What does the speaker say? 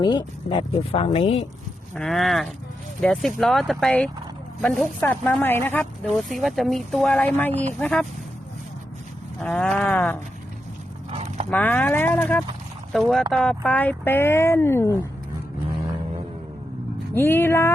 นี้แรดอยู่ฝั่งนี้ เดี๋ยว10 ล้อจะไป บรรทุกสัตว์มาใหม่นะครับ ดูซิว่าจะมีตัวอะไรมาอีกนะครับ มาแล้วนะครับ ตัวต่อไปเป็น ยีรา